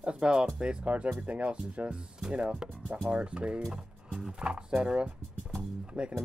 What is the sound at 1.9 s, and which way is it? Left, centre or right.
Speech, right.